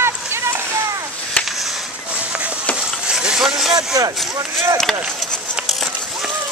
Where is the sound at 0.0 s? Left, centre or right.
Right.